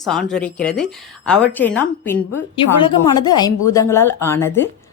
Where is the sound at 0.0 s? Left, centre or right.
Centre.